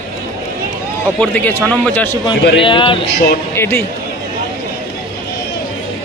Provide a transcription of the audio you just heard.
অপরদিকে 6 নম্বর জার্সি পরিহিত প্লেয়ার এডি।